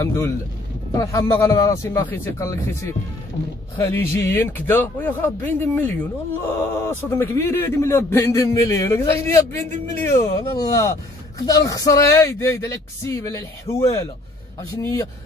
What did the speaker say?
الحمد لله. أنا الحماق أنا مع راسي مع خيتي، قال لك خيتي خليجيين كذا ويا أخي 40 مليون، والله صدمة كبيرة هذه ملي 40 مليون. كيفاش لي 40 مليون؟ الله نقدر نخسر هايدا هايدا على الكسيبه على الحواله. عرفتي هي.